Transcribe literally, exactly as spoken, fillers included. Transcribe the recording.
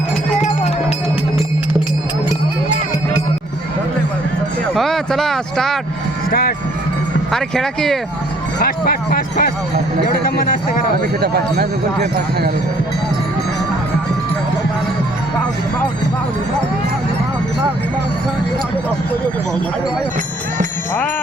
हा, चला, start. Start. अरे, खेळा की. Fast, fast, fast, fast. एवढं दमन असतं का? आम्ही खेळता फास्ट, माझं कोण खेळ फास्ट नाही घालू. हा.